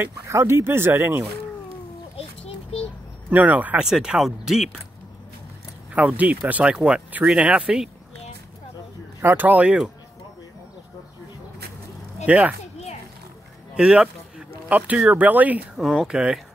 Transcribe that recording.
How deep is that anyway? 18 feet. No, I said how deep. How deep? That's like what, 3.5 feet? Yeah, probably. How tall are you? It's up to here. Is it up to your belly? Oh, okay.